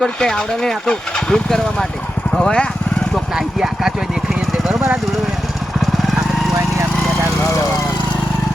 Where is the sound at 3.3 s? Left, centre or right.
Centre.